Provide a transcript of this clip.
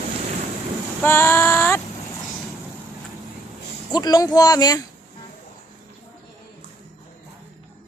ปาด กุดหลวงพ่อแหม